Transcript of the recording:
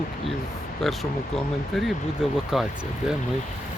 І в першому коментарі буде локація, де ми.